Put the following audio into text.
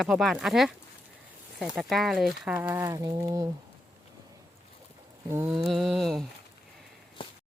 พ่อบ้านอ่ะเถอะ ใส่ตะกร้าเลยค่ะ นี่ นี่